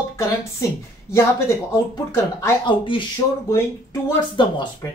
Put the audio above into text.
Current sink. यहाँ पे देखो, output current I out is shown going towards the MOSFET.